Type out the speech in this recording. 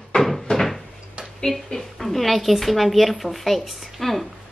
Now you can see my beautiful face.